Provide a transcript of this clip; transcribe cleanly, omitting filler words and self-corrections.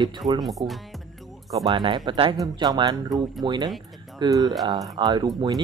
Tool មកគូសក៏បានដែរប៉ុន្តែខ្ញុំចង់បានរូបមួយហ្នឹងគឺឲ្យរូបមួយ។